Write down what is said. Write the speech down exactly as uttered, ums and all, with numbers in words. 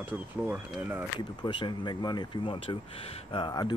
To the floor and uh, keep it pushing. Make money if you want to. Uh, I do.